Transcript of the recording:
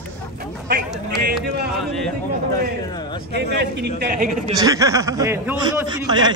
はい、では、閉会式に行きたい、閉会式じゃない、表彰式に行きたい。